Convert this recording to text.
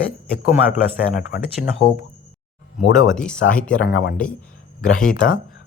ఎక్కువ మార్కులు వస్తాయన్నటువంటి చిన్న హోప్. మూడవది సాహిత్య రంగం అండి. గ్రహీత.